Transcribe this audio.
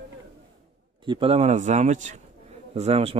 Tepalar mana zamich.